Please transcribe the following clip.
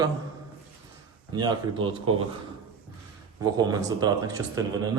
Ніяких додаткових вагомих затратних частин ви не